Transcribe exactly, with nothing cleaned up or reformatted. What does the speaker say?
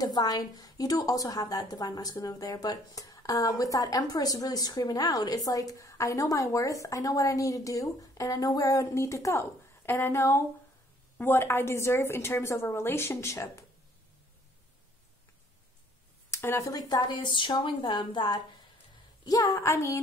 Divine, you do also have that divine masculine over there, but uh, with that Empress really screaming out, it's like, I know my worth, I know what I need to do, and I know where I need to go, and I know what I deserve in terms of a relationship. And I feel like that is showing them that, yeah, I mean,